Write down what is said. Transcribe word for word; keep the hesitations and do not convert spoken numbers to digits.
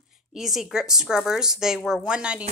Easy Grip Scrubbers. They were one ninety-nine.